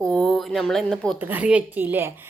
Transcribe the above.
നമ്മൾ ഇന്ന് പോത്ത് കറി വെച്ചില്ലേ?